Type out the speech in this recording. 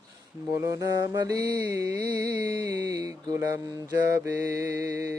বলো না মালিক গোলাম যাবে।